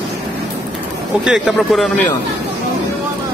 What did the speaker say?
O que que tá procurando, Mila?